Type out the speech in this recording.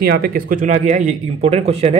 यहाँ पे किसको चुना गया है, ये इंपॉर्टेंट क्वेश्चन है।